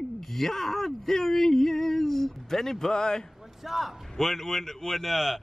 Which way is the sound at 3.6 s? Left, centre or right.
Centre.